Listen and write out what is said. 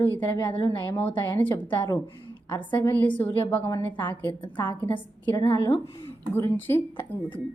ఇతర వ్యాధులు నయమవుతాయని చెబుతారు. అరసవెల్లి సూర్యభగవాన్ని తాకిన కిరణాలు గురించి.